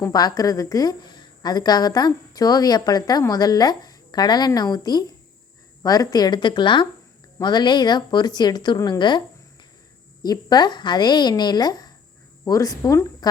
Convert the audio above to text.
பார்க்குறதுக்கு. அதுக்காகத்தான் சோவி அப்பளத்தை முதல்ல கடலெண்ணெய் ஊற்றி வறுத்து எடுத்துக்கலாம். முதல்ல இதை பொரித்து எடுத்துடணுங்க. இப்போ அதே எண்ணெயில் ஒரு ஸ்பூன்.